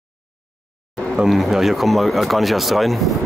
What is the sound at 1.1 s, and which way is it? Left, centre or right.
Speech, centre.